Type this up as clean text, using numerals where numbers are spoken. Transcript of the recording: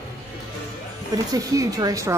But it's a huge restaurant.